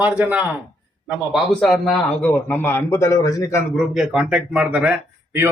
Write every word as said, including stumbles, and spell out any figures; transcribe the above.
ಸುಮಾರು ಜನ ನಮ್ಮ ಬಾಬು ಸಾರ್ನ ಹಾಗೂ ನಮ್ಮ ಅನ್ಬು ತಲೈವರ್ ರಜನಿಕಾಂತ್ ಗ್ರೂಪ್ಗೆ ಕಾಂಟ್ಯಾಕ್ಟ್ ಮಾಡ್ತಾರೆ. ಈ.